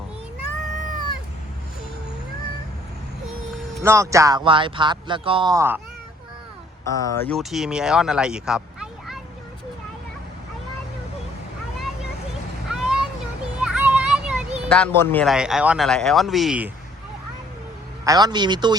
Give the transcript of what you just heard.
ฮีโน่ ฮีโน่ ฮี นอกจาก Y พัดแล้วก็ แล้วก็ UT มีไอออนอะไรอีกครับ ไอออนยูทีไอออนยูทีไอออนยูทีไอออนยูทีไอออนยูที ด้านบนมีอะไรไอออนอะไรไอออน V ไอออน ไอออน V มีตู้